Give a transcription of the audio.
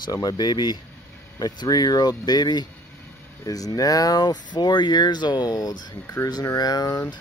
So my baby, my 3-year-old baby, is now 4 years old and cruising around.